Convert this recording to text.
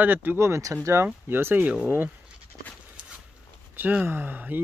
이제 뜨거우면 천장 여세요. 자, 이.